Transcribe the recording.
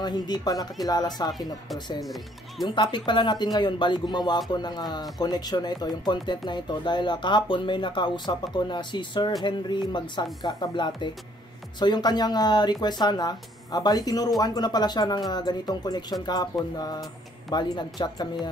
Hindi pa nakakilala sa akin, ako pala si Henry. Yung topic pala natin ngayon, bali gumawa ako ng connection na ito, yung content na ito, dahil kahapon may nakausap ako na si Sir Henry Magsagka Tablate. So yung kanyang request sana, bali tinuruan ko na pala siya ng ganitong connection kahapon, bali nag-chat kami.